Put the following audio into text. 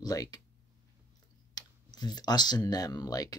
Like, us and them, like,